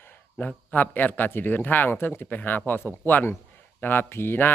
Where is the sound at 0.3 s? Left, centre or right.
Left.